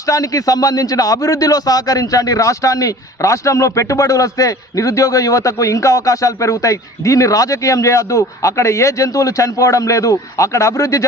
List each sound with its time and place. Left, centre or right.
0.0 s a man's voice: left